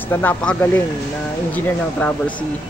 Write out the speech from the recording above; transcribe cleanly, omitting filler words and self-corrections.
Na napakagaling na engineer ng Travel C.